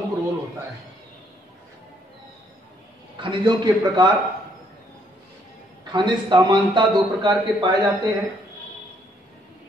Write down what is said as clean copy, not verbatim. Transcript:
Role होता है। खनिजों के प्रकार, खनिज सामान्यतः दो प्रकार के पाए जाते हैं।